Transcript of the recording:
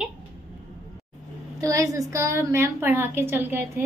तो गाइस इसका मैम पढ़ा के चल गए थे।